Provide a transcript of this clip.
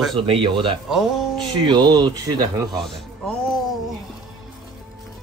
是没油的。哦。去油去的很好的。哦。